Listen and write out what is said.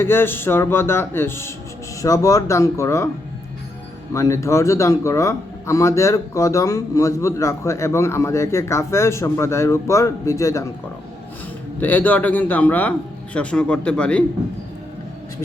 সর্বদা সবর দান করো, মানে ধৈর্য দান করো, আমাদের কদম মজবুত রাখো এবং আমাদেরকে কাফের সম্প্রদায়ের উপর বিজয় দান করো। তো এই দোয়াটা কিন্তু আমরা সবসময় করতে পারি।